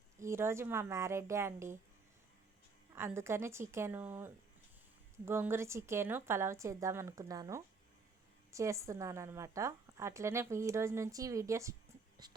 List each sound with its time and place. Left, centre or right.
0.2 s a woman's voice: centre
2.9 s a woman's voice: centre